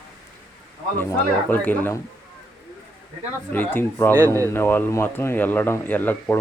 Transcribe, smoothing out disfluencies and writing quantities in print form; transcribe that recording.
మేము ఆ లోపలికి వెళ్ళాం. బ్రీతింగ్ ప్రాబ్లం ఉన్న వాళ్ళు మాత్రం వెళ్ళకపోవడం.